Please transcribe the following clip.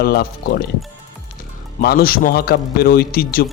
লাভ করে। মানুষ মহাকাব্যের ঐতিহ্য।